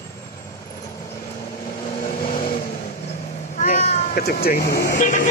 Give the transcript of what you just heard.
Yang ke Jogja itu.